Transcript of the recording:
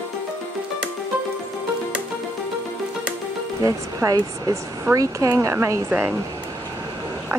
This place is freaking amazing. I